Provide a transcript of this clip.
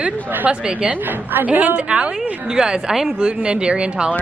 Plus bacon. I know. And Allie, you guys, I am gluten and dairy intolerant.